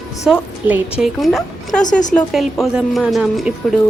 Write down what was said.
So late చేయకుండా ప్రాసెస్లోకి వెళ్ళిపోదాం మనం ఇప్పుడు.